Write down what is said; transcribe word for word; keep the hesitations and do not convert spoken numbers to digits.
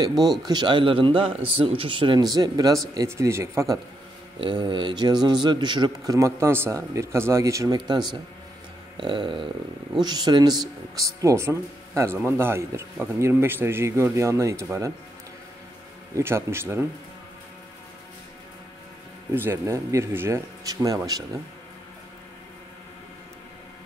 Bu kış aylarında sizin uçuş sürenizi biraz etkileyecek. Fakat e, cihazınızı düşürüp kırmaktansa, bir kaza geçirmektense e, uçuş süreniz kısıtlı olsun, her zaman daha iyidir. Bakın yirmi beş dereceyi gördüğü andan itibaren üç altmışların üzerine bir hücre çıkmaya başladı.